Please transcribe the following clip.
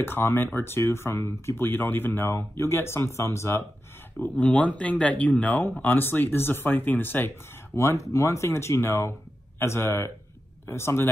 A comment or two from people you don't even know. You'll get some thumbs up. One thing that you know, honestly, this is a funny thing to say. One thing that you know as something that